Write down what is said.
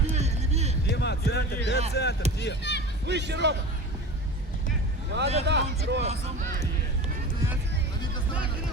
Левее, левее. Діма, центр, де центр, Дім? Вище, Рома. Да, хорош. Молодец. Давид, доставай.